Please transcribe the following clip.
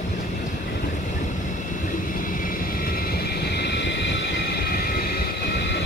(no speech)